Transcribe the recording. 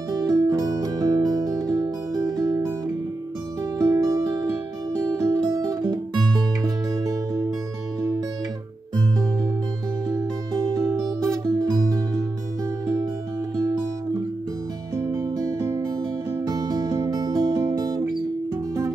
(no speech)